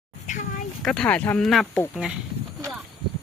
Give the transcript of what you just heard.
ก็ถ่ายทำหน้าปกไง เพื่อ